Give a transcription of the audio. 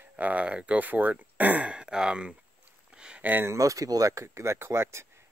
Go for it. And most people that collect